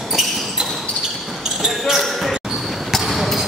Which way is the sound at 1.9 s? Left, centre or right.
Centre.